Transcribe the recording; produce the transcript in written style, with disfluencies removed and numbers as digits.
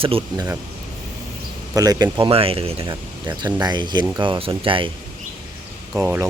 สะดุดนะครับ ก็เลยเป็นพ่อไม้เลยนะครับแต่ท่านใดเห็นก็สนใจ ก็ลอง